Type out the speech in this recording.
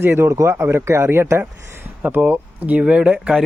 ചെയ്ത് കൊടുക്കുക, അവരൊക്കെ അറിയട്ടെ. അപ്പോൾ ഗിവേയുടെ കാര്യം.